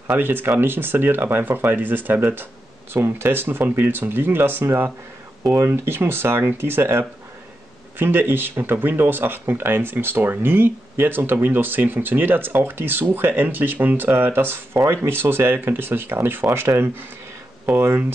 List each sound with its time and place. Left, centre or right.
0.2 s speech: right